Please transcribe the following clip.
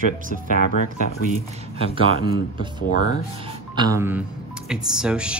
Strips of fabric that we have gotten before. It's so